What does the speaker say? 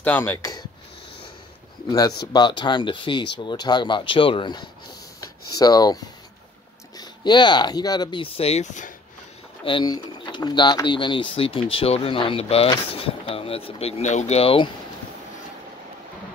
Stomach. That's about time to feast, but we're talking about children. So, yeah, you got to be safe and not leave any sleeping children on the bus. That's a big no-go.